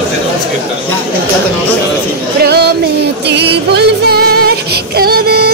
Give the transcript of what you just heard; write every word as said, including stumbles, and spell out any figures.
Prometí volver cada.